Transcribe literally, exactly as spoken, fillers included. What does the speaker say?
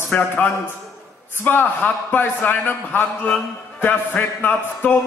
Verkannt. Zwar hat bei seinem Handeln der Fettnapf dumm.